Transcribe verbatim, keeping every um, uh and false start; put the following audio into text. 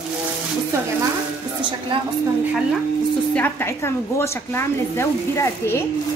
بصوا يا جماعة، بصوا شكلها أصلا الحلة، بصوا السعة بتاعتها من جوه شكلها عامل إزاي وكبيره قد إيه.